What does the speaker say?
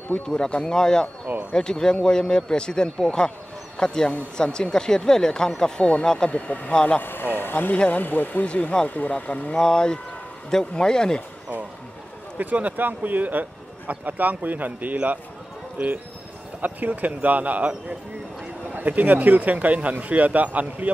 Pui tura kan ngai a. Electric Veng YMA President pawh kha khatiang chanchin ka hriat ve leh khan ka phone a, ka be pawp nghal a. An ni hian an buaipui zui nghal tura kan ngai deuh mai a ni. Tichuan a tlangpuiin han ti ila, a thil thlen danah engtin nge thil thleng kha in han hriat a, an hliam.